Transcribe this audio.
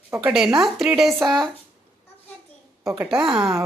ఒకటేనా 3 డేసా? ఒకటా?